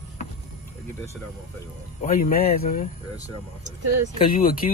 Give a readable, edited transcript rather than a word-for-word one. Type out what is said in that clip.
Get that shit out of my face. Why you mad, son? Get that shit out of my face. Cause you accused.